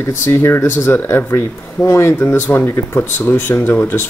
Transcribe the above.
You can see here, this is at every point, and this one you could put solutions and we'll just